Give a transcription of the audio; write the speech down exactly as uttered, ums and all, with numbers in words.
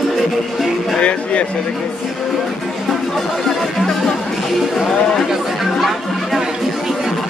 Yes, yes, yes.